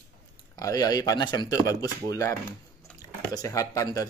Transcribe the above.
Hari-hari panas macam tu bagus bulam. Kesihatan.